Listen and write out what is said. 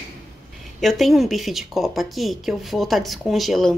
Eu tenho um bife de copa aqui que eu vou tá descongelando.